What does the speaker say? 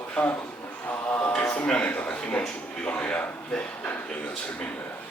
편하거든요. 어깨 후면에다가 힘을 주고 밀어내야 여기가 잘 밀려요.